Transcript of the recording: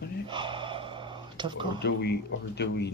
Tough call. Or do we?